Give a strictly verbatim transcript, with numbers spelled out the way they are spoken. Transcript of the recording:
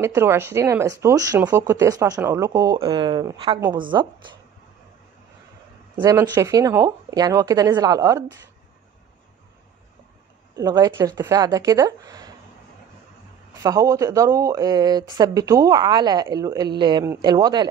متر وعشرين، أنا ما قستوش، المفروض كنت قسته عشان أقول لكم حجمه بالظبط. زي ما أنتم شايفين اهو، يعني هو كده نزل على الأرض لغاية الارتفاع ده كده، فهو تقدروا تثبتوه على الوضع.